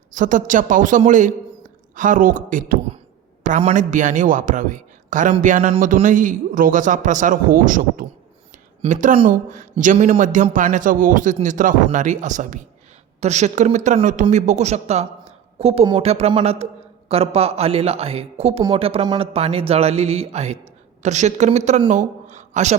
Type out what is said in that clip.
सततच्या पावसामुळे हा रोग येतो. प्रमाणित बियाणे वापरावे, कारण बियाणांमधूनही रोगाचा प्रसार होऊ शकतो. मित्रांनो, जमीन मध्यम पाण्याचा व्यवस्थित निचरा होणारी असावी. तर शेतकरी मित्रांनो, तुम्ही बघू शकता खूप मोठ्या प्रमाणात करपा आलेला आहे, खूप मोठ्या प्रमाणात पाने जळालेली आहेत. तर शेतकरी मित्रांनो, अशा.